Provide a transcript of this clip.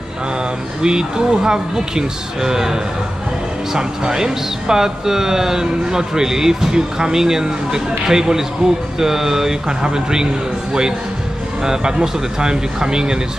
We do have bookings sometimes, but not really. If you come in and the table is booked, you can have a drink, wait. But most of the time you come in and it's